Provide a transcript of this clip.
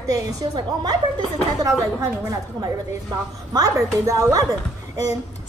And she was like, oh, my birthday's the 10th. And I was like, honey, we're not talking about your birthday. It's about my birthday's the 11th. And